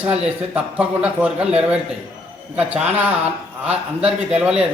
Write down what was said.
చేస్తే తప్పకుండా కోరికలు నెరవేరుతాయి. ఇంకా చాలా అందరికీ తెలవలేదు.